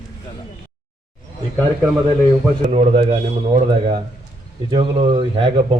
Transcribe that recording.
ಈ ಕಾರ್ಯಕ್ರಮದಲ್ಲಿ ಉಪಸ್ಥಿತ ನೋಡಿದಾಗ, ನಿಮ್ಮ ನೋಡಿದಾಗ ನಿಜವಾಗ್ಲೂ ಹೇಗಪ್ಪ.